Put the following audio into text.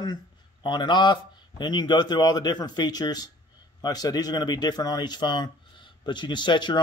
On and off. Then you can go through all the different features. Like I said, these are going to be different on each phone, but you can set your